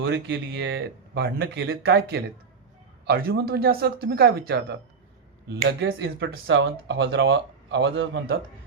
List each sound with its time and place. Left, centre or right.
0.0 s speech: right